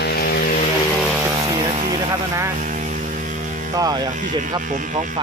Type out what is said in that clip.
14 นาทีนะครับนะ ก็อย่างที่เห็นครับผมท้องฟ้า